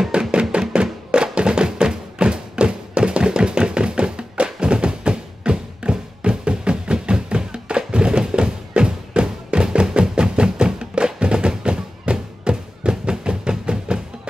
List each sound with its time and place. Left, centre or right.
0.3 s music: right